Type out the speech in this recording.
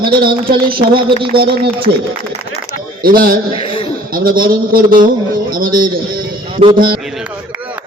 আমাদের অঞ্চলের সভাপতি বরণ হচ্ছে। এবার আমরা বরণ করব আমাদের প্রধান।